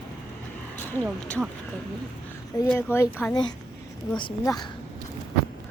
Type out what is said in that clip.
손이 엄청 아프거든요. 이제 거의 반을 익었습니다.